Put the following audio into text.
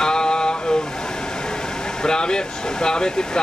A právě ty.